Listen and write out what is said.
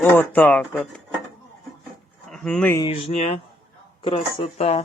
Отак от. Нижня красота.